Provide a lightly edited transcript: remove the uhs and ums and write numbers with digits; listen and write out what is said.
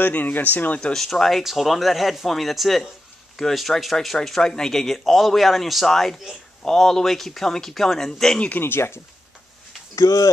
And you're going to simulate those strikes. Hold on to that head for me. That's it. Good. Strike, strike, strike, strike. Now you got to get all the way out on your side. All the way. Keep coming, keep coming. And then you can eject him. Good.